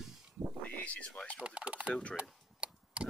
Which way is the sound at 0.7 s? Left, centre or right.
Left.